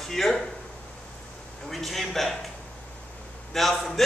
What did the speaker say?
Here, and we came back. Now from this